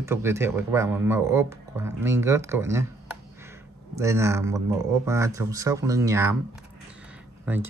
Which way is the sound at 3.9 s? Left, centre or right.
Centre.